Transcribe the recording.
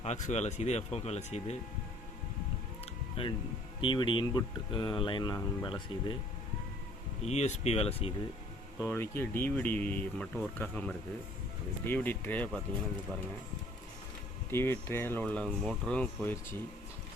Aux வேலை செய்யுது, FM வேலை செய்யுது, DVD input line வேலை செய்யுது, யூஎஸ்பி வேலை செய்யுது. இப்போ வரைக்கும் டிவிடி மட்டும் ஒர்க் ஆகாமல் இருக்குது. டிவிடி ட்ரே பார்த்தீங்கன்னா இங்கே பாருங்கள், டிவி ட்ரேயில் உள்ள மோட்டரும் போயிடுச்சு.